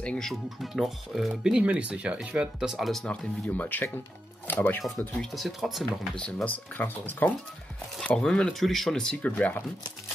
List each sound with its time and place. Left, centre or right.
0.0 s speech: centre
0.3 s speech: centre
2.8 s speech: centre
3.1 s speech: left
5.3 s speech: centre
5.9 s speech: centre
6.3 s speech: left
8.2 s speech: centre
8.5 s speech: centre
9.2 s speech: left